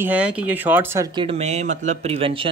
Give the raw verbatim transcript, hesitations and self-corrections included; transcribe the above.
है कि ये शॉर्ट सर्किट में मतलब प्रिवेंशन।